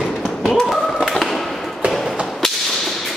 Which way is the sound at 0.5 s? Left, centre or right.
Centre.